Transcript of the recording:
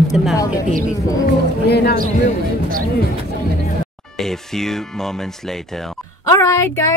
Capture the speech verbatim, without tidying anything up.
The market here before. Yeah, no, it's real. A few moments later. Alright guys.